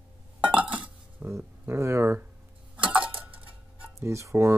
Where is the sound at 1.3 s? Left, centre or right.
Right.